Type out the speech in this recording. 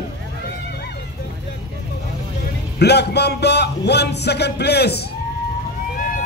Black Mamba 1 second place.